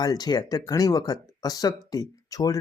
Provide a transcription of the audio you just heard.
છે તે ઘણી વખત અશક્તિ, છોડ.